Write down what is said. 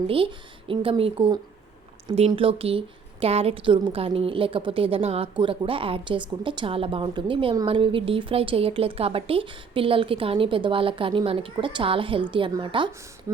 ఇంకా మీకు దీంట్లోకి క్యారెట్ తురుము కానీ లేకపోతే ఏదైనా ఆకుకూర కూడా యాడ్ చేసుకుంటే చాలా బాగుంటుంది. మనం ఇవి డీప్ ఫ్రై చేయట్లేదు కాబట్టి పిల్లలకి కానీ పెద్దవాళ్ళకి కానీ మనకి కూడా చాలా హెల్తీ అనమాట.